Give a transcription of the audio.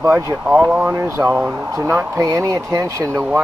Budget all on his own, to not pay any attention to what